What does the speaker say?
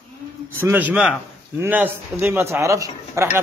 سما جماعة الناس اللي ما تعرفش راه حنا.